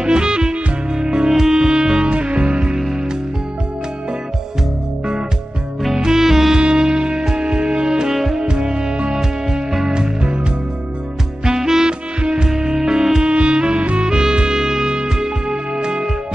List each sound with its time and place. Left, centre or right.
0.0 s music: right
6.1 s music: centre
11.4 s music: centre
13.2 s music: right